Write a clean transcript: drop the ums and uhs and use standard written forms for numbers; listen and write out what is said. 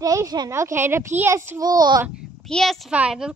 Okay, the PS4, PS5.